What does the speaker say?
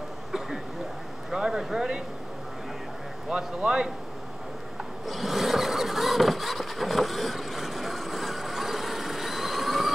Drivers ready? Watch the light.